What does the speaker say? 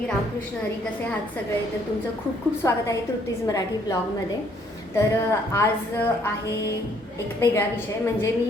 रामकृष्ण हरी. कसे आहात सगळे? तर तुमचं खूप खूप स्वागत आहे तृप्तीज मराठी ब्लॉगमध्ये. तर आज आहे एक वेगळा विषय, म्हणजे मी.